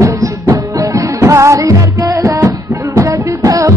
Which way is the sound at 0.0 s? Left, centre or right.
Right.